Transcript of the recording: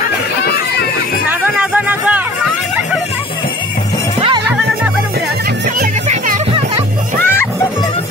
নাচো নাচো নাচো।